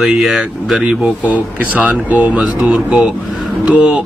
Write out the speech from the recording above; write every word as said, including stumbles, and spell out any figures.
रही है गरीबों को, किसान को, मजदूर को। तो।